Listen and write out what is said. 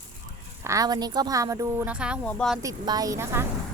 ค่ะวันนี้ก็พามาดูนะคะ หัวบอนติดใบนะคะ